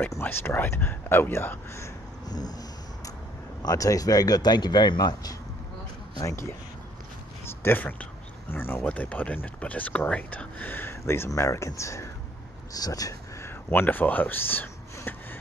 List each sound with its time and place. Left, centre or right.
0.0 s speech: left
2.2 s a sound: left
3.6 s speech: left
6.1 s speech: left
7.4 s speech: left
12.7 s speech: left
13.4 s speech: left